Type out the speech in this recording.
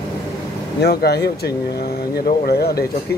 Nhưng cái hiệu chỉnh nhiệt độ đấy là để cho kỹ.